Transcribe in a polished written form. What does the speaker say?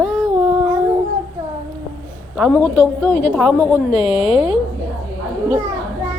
고마워. 아무것도 없어? 이제 다 먹었네.